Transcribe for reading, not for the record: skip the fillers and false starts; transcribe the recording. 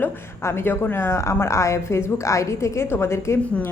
আমি যখন আমার ফেসবুক আইডি থেকে তোমাদেরকে